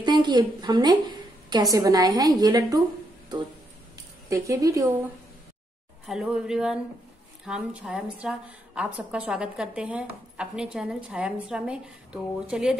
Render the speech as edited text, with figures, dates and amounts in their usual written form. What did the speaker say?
देखते हैं कि ये हमने कैसे बनाए हैं ये लड्डू, तो देखिए video. Hello everyone, हम छाया मिश्रा आप सबका स्वागत करते हैं अपने चैनल छाया मिश्रा में। तो चलिए।